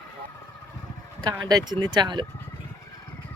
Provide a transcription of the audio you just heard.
కాండ వచ్చింది చాలు.